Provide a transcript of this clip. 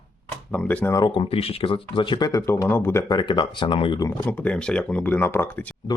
Там десь ненароком трішечки зачепити, то воно буде перекидатися, на мою думку. Ну, подивимося, як воно буде на практиці. До